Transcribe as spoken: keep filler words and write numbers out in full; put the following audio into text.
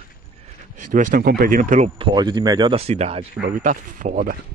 As duas estão competindo pelo pódio de melhor da cidade. O bagulho tá foda.